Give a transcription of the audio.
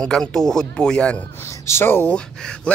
Hanggang tuhod po yan. So,